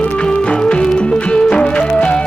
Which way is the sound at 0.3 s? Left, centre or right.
Centre.